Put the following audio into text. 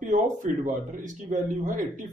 Of feed water, इसकी value है।